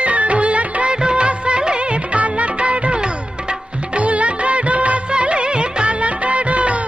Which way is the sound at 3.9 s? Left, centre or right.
Right.